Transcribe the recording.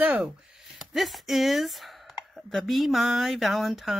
So this is the Be My Valentine.